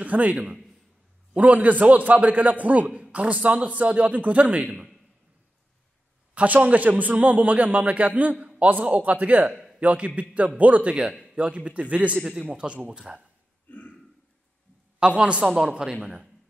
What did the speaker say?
Qilmaydimi? Uni o'rniga zavod, fabrikalar qurib, Qirg'izistonning iqtisodiyotini ko'tarmaydimi? Qachongacha musulmon bo'lmagan mamlakatni oziq-ovqatiga yoki bitta bo'ritiga yoki bitta velosipediga muhtoj bo'lib o'tiradi? Afg'onistonda olib qarang mana.